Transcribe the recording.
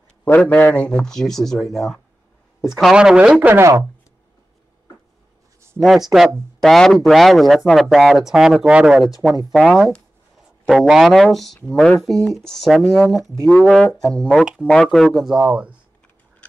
Let it marinate in its juices right now. Is Colin awake or no? Next, got Bobby Bradley. That's not a bad atomic auto out of 25. Bolanos, Murphy, Semien, Buehler, and Marco Gonzalez.